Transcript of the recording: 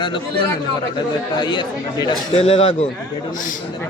তেলের আগুন।